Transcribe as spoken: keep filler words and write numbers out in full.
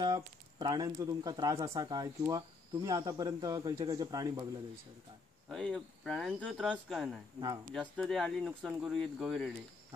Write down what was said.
प्राण्यांचो तुमका त्रास असा काय किंवा तुम्ही आतापर्यंत खंयचे खंयचे प्राणी बघले थंयसर काय? हय, प्राण्यांचो त्रास काय नाही. हा. जास्त ते आली नुकसान करू येत गवेरेडे.